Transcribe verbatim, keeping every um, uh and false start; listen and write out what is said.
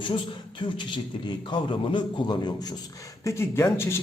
Tür çeşitliliği kavramını kullanıyormuşuz. Peki gen çeşitliliği